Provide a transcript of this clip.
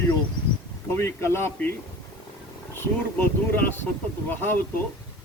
કવિ કલાપી, સુર મધુરા સતત વહાવતો.